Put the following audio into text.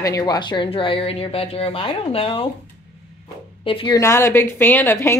Having your washer and dryer in your bedroom. I don't know. If you're not a big fan of hanging